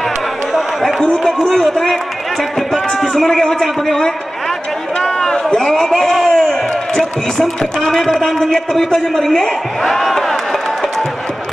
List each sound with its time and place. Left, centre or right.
1.2 s a man's voice: centre
2.7 s a man's voice: centre
5.2 s a sound: centre
7.0 s a man's voice: centre